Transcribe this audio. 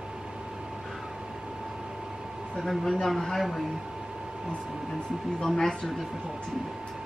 It's like I'm running down the highway. Also, against he's on master difficulty.